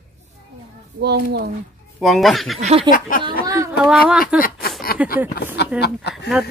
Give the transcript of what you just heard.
Wong wong. Wang wang. Awawa.